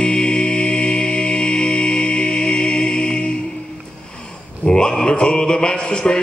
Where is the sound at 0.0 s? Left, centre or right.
Centre.